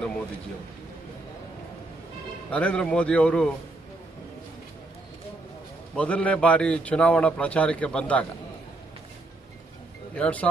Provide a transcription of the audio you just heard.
ಮೋದಿಜಿಯವರು, ನರೇಂದ್ರ ಮೋದಿಯವರು ಮೊದಲನೇ ಬಾರಿ ಚುನಾವಣಾ ಪ್ರಚಾರಕ್ಕೆ ಬಂದಾಗ.